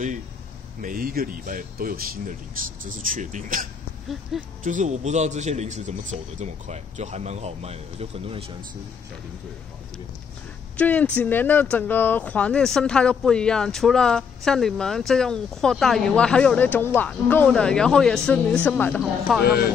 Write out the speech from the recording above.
以每一个礼拜都有新的零食，这是确定的。就是我不知道这些零食怎么走的这么快，就还蛮好卖的，就很多人喜欢吃小零嘴的话，这边很不错。最近几年的整个环境生态都不一样，除了像你们这种扩大以外，还有那种网购的，然后也是零食买的很快。对。